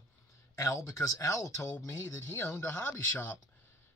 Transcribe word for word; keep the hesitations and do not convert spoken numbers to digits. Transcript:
Al, because Al told me that he owned a hobby shop.